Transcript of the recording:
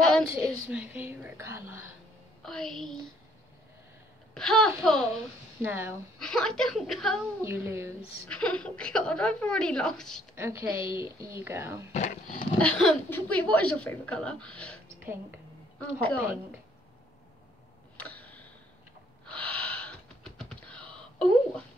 What is my favourite colour? Purple. No. I don't know. You lose. Oh God, I've already lost. Okay, you go. Wait, what is your favourite colour? It's pink. Hot Oh God. Pink. Oh.